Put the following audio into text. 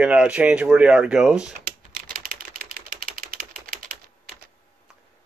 Gonna change where the art goes.